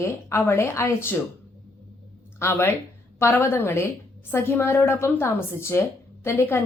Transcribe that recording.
അവളെ അയച്ചു. അവൾ പർവ്വതങ്ങളിൽ സഖിമാരോടൊപ്പം താമസിച്ച് തന്റെ.